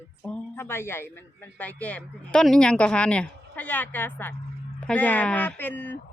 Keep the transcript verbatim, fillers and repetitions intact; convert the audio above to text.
อ๋อ ถ้าใบใหญ่มันมันใบแก่มันจะใหญ่ ต้นนี้ยังก็คะเนี่ย พญากาสัก พญา แต่ถ้าเป็น